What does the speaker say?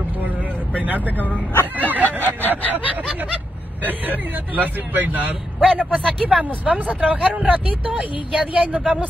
Por peinarte, cabrón. La sin peinar. Bueno, pues aquí vamos a trabajar un ratito y ya de ahí nos vamos.